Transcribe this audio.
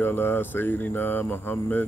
Ala Sayyidina Muhammad.